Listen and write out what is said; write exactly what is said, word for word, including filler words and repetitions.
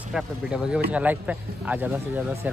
Subscribe पे, video ᱵᱷᱟᱜᱮ ᱵᱩᱡᱷᱟᱹᱣ ᱞᱟᱭᱤᱠ ᱯᱮ ᱟᱨ ज़्यादा से ज़्यादा शेयर।